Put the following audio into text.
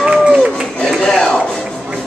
And now,